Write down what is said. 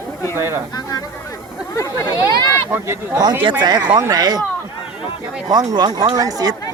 ที่ไหนล่ะ ของเจ็ดอยู่ ของเจ็ดแสของไหน ของหลวงของลังสิต